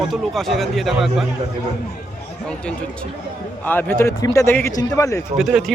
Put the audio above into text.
কত লোক আসে এখান দিয়ে দেখো একবার। রং চেঞ্জ হচ্ছে। আর ভেতরে থিমটা দেখে কি চিনতে পারলে? ভেতরে থিম।